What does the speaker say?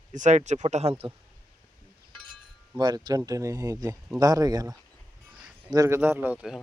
ही साईडचे फोटो हाणतो बारीक कंटेने. हे ते धार घ्यायला जर का धार लावतोय.